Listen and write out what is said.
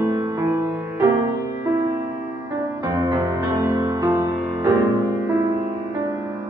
(no speech)